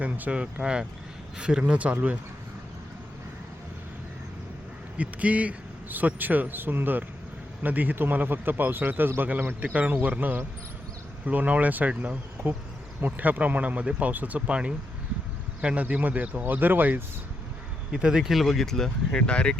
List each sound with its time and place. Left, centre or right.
0.0 s speech: right
0.6 s speech: centre
4.9 s a man's voice: right
17.9 s speech: centre
18.3 s speech: centre
19.3 s speech: centre